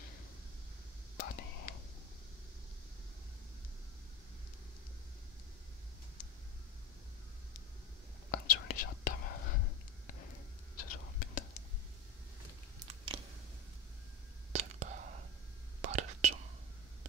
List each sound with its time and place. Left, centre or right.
1.1 s whispering: left
8.3 s whispering: left
12.7 s biting: right
14.5 s whispering: right